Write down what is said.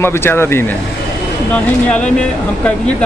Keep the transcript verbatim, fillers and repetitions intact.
विचाराधीन है। नहीं, न्यायालय में हम कैबिनेट।